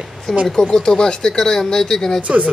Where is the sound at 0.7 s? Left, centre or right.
Left.